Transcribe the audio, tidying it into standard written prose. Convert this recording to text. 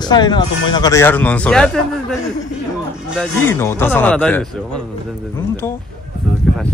したいなと思いながらやるのに、それ。いや、全然大丈夫。大丈夫。いいの？出さなくて。まだまだ大丈夫ですよ。まだ全然。本当？続けさせて。